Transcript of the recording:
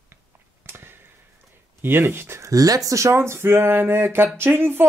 Hier nicht. Letzte Chance für eine Kaching.